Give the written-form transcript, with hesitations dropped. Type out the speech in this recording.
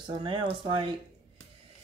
So now it's like,